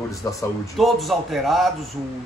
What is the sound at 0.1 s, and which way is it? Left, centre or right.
A man's voice, centre.